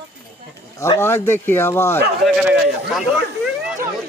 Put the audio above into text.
आवाज देखिए, आवाज।